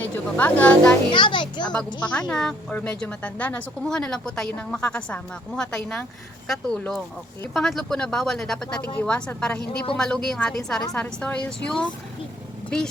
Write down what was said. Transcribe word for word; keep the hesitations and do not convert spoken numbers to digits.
Medyo mabagal dahil uh, bagong panganak or medyo matanda na. So, kumuha na lang po tayo ng makakasama. Kumuha tayo ng katulong. Okay. Yung pangatlo po na bawal na dapat nating iwasan para hindi po malugi yung ating sari-sari store is yung.